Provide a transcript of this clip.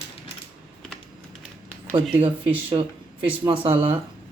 కొద్దిగా ఫిష్ మసాలా.